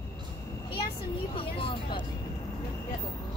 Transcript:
He has some UPS trucks.